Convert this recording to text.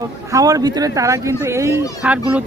হাওয়ার ভিতরে তারা কিন্তু এই খাটগুলো।